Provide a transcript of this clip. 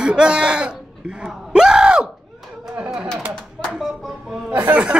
Woo!